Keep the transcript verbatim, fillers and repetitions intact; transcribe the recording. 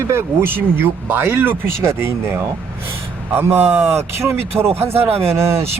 칠백오십육 마일로 표시가 돼 있네요. 아마 킬로미터로 환산하면은.